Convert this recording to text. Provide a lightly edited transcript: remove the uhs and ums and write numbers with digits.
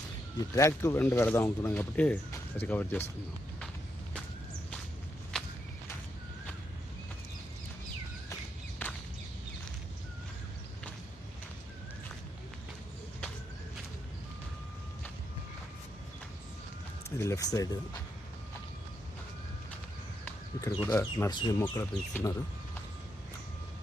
ఈ ట్రాక్ వెంట పెడదాం అనుకున్నాం కాబట్టి అది కవర్ చేసుకుందాం. ఇది లెఫ్ట్ సైడ్. ఇక్కడ కూడా నర్సరీ మొక్కలు పెంచుతున్నారు.